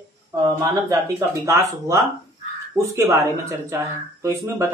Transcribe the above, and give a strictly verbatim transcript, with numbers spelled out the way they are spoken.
मानव जाति का विकास हुआ उसके बारे में चर्चा है। तो इसमें बता।